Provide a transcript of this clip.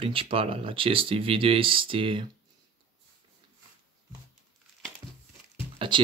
Principal al acestui video este acest.